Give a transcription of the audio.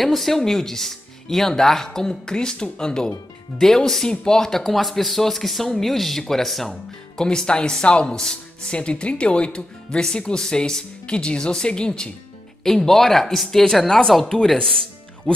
Devemos ser humildes e andar como Cristo andou. Deus se importa com as pessoas que são humildes de coração, como está em Salmos 138, versículo 6, que diz o seguinte: Embora esteja nas alturas, o